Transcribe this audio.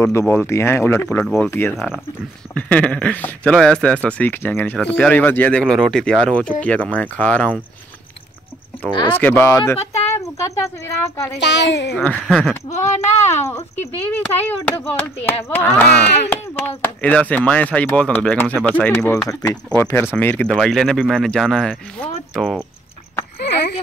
उर्दू बोलती हैं, उलट पुलट बोलती है सारा। चलो ऐसा ऐसा सीख जाएंगे इंशाल्लाह। तो प्यारे बस ये देख लो रोटी तैयार हो चुकी है, तो मैं खा रहा हूँ। तो उसके बाद पता है मुकद्दस विराह करेगा वो ना, उसकी बीवी सही उर्दू बोलती है, वो हाँ। सही नहीं बोल सकती। इधर से मैं सही बोलता हूँ तो बेगम से बस सही नहीं बोल सकती। और फिर समीर की दवाई लेने भी मैंने जाना है तो।